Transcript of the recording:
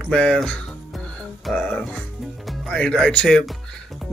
I'd say.